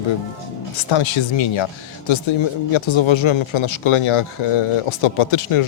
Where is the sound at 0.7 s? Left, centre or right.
Left.